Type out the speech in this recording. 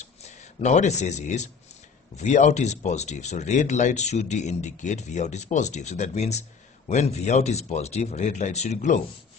Now what it says is Vout is positive, so red light should indicate Vout is positive. So that means when Vout is positive, red light should glow.